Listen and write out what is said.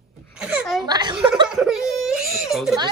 Let's close it.